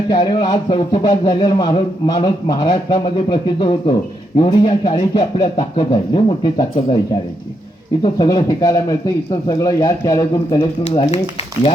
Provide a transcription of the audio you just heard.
शाळेवर आज चौथी पास झालेला माणूस महाराष्ट्रामध्ये प्रसिद्ध होतो. एवढी या शाळेची आपल्या ताकद आहे, लई मोठी ताकद आहे शाळेची. इथं सगळं शिकायला मिळतं. इथं सगळं या शाळेतून कलेक्टर झाले या.